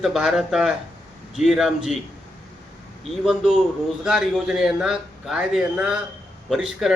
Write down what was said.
Bharat G Ram G ಈ ಒಂದು ರೋಜ್ಗಾರ್ ಯೋಜನೆಯನ್ನು, ಕಾಯ್ದೆಯನ್ನು ಪರಿಷ್ಕರಣೆ.